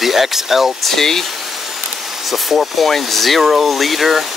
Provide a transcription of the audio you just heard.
The XLT, it's a 4.0 liter.